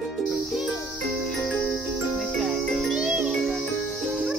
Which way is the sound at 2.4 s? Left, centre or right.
Centre.